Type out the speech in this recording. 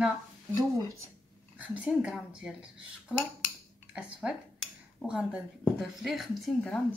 أنا ذوبت 50 غرام ديال الشوكولاط أسود وغنضيف ليه 50 غرام.